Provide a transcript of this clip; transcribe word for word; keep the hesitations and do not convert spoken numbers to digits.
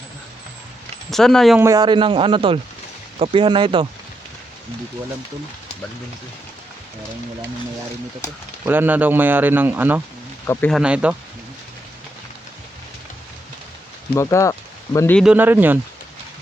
Saan na yung may-ari ng ano, tol? Kapihan na ito. Hindi ko alam, tol. Bandon ko. Parang wala nang mayari nito, tol. Wala na daw may-ari ng ano, kapihan na ito. Baka bandido na rin yon.